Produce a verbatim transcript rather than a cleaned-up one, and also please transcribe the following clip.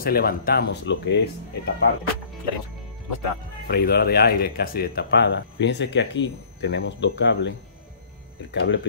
Levantamos lo que es esta parte. Nuestra freidora de aire casi destapada. Fíjense que aquí tenemos dos cables. El cable